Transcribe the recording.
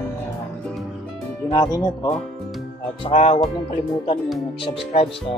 Video natin ito. At saka huwag niyong kalimutan yung mag-subscribe sa